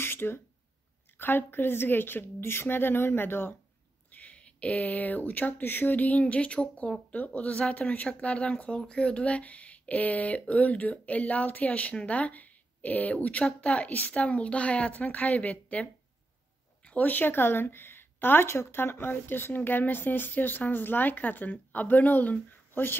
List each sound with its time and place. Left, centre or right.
0.0 s a sound: left
1.1 s a woman's voice: left
4.1 s speech: left